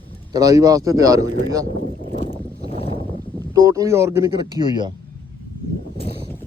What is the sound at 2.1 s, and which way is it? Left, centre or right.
Boat, left.